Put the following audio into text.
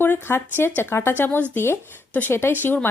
করে খাচ্ছে কাঁটা চামচ দিয়ে, তো সেটাই শিউর।